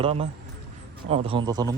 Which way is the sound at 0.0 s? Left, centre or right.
Centre.